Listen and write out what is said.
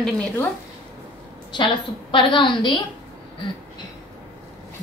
మీరు చాలా సూపర్గా ఉంది.